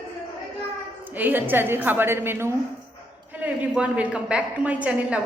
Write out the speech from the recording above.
এই হচ্ছে আজকে খাবারের menu. Hello everyone, welcome back to my channel.